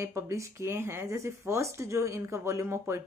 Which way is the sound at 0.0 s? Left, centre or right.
Right.